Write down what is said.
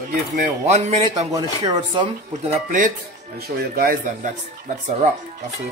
Give me 1 minute, I'm going to share out some, put in a plate and show you guys, and that's a wrap. That's how you